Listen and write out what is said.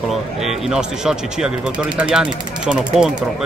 E i nostri soci CIA Agricoltori Italiani sono contro.